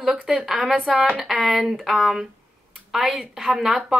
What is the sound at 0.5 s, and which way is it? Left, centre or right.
Speech, centre.